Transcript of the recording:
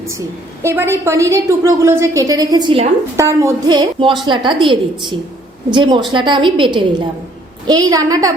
এবার এই পনিরের টুকরোগুলো যে কেটে রেখেছিলাম তার মধ্যে মশলাটা দিয়ে দিচ্ছি, যে মশলাটা আমি বেটে নিলাম। এই রান্নাটা।